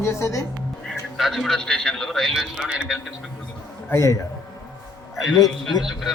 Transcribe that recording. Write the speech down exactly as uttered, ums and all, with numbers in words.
చేసేది? కాచిగూడ స్టేషన్ లో, రైల్వేస్ లో నేను హెల్త్ ఇన్స్పెక్టర్. అయ్యయ్యా, మీ- మీ- శుక్ర.